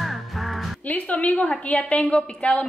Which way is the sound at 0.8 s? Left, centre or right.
Left.